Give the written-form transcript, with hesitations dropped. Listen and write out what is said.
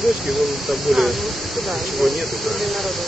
Бочки, вон там более ничего нету, да.